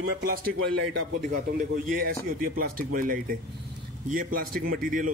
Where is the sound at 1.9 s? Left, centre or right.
Right.